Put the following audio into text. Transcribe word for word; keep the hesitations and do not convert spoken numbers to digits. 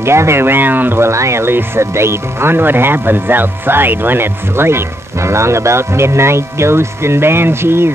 Gather round while I elucidate on what happens outside when it's late. Along about midnight, ghosts and banshees.